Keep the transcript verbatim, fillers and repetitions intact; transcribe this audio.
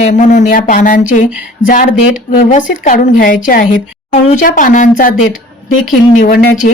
म्हणून या पानांचे जाड देठ व्यवस्थित काढून घ्यायचे आहेत. अळूच्या पानांचा देठ देखील निवडण्याचे.